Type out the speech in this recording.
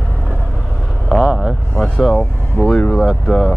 I, myself, believe that